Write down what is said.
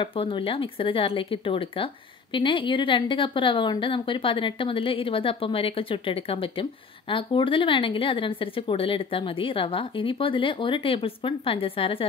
കുഴപ്പമൊന്നുമില്ല. മിക്സർ ജാറിലേക്ക് ഇട്ട് കൊടുക്കുക. പിന്നെ ഈ ഒരു 2 കപ്പ് റവ കൊണ്ട് നമുക്കൊരു 18 മുതൽ 20 അപ്പം വരെയൊക്കെ ചുട്ടെടുക്കാൻ പറ്റും. കൂടുതൽ വേണമെങ്കിൽ അതിനനുസരിച്ച് കൂടുതൽ എടുത്താൽ മതി റവ. ഇനിയിപ്പോൾ ഇതിൽ 1 ടേബിൾ സ്പൂൺ പഞ്ചസാര.